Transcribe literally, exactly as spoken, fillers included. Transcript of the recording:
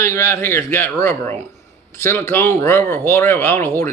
Thing right here has got rubber on it. Silicone, rubber, whatever. I don't know what it